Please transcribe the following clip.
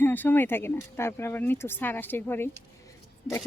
সময় থাকে না। তারপর আবার নিতুর স্যার আসে ঘরে। দেখা।